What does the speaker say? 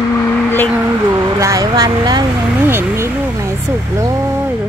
เล็งอยู่หลายวันแล้วยังไม่เห็นมีลูกไหนสุกเลย